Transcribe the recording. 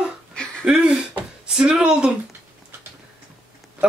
Üf, sinir oldum.